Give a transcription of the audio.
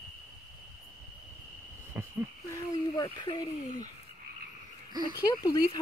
Wow, you are pretty. I can't believe how